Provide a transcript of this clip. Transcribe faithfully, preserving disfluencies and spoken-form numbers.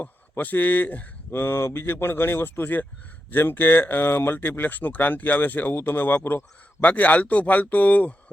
પછી અ, બીજી પણ ઘણી વસ્તુ છે, જેમ કે અ, મલ્ટીપ્લેક્સનું ક્રાંતિ આવે છે, એવું તમે વાપરો. બાકી આલતું ફાલતું.